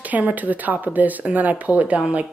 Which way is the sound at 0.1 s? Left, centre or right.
Right.